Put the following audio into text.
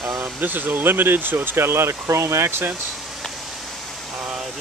This is a limited, so it's got a lot of chrome accents.